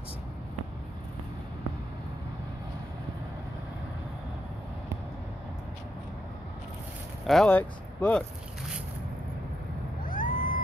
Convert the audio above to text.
Alex, look.